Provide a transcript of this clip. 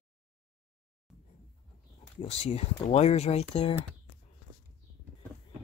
You'll see the wires right there.